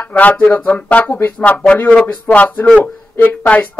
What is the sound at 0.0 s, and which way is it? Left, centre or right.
Speech, left.